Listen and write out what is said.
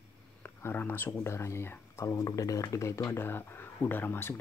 Arah masuk udaranya ya. Kalau untuk DDR3 itu ada udara masuk.